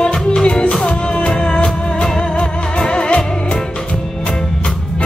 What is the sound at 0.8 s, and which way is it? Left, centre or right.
Music, left.